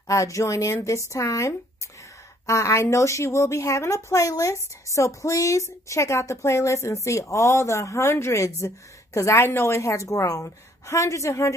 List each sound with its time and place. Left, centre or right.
0.1 s a woman's voice: left